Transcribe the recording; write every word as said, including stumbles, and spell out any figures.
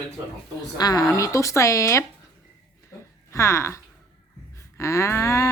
เป็นส่วนของตู้เสื้อผ้า อ่า มีตู้เซฟ ค่ะ อ่า